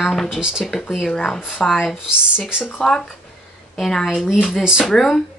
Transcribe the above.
Which is typically around 5, 6 o'clock, and I leave this room.